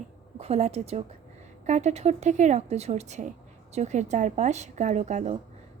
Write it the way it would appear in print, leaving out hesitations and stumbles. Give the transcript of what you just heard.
ঘোলাটে চোখ, কাটা ঠোঁট থেকে রক্ত ঝরছে, চোখের চারপাশ গাঢ় কালো।